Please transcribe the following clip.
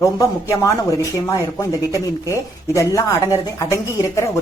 ரொம்ப முக்கியமான ஒரு விஷயமா இருக்கும் இந்த விட்டமின் கே. இதெல்லாம் அடங்கி இருக்கிற ஒரு